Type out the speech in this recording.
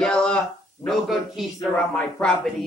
Yella, no good keister on my property.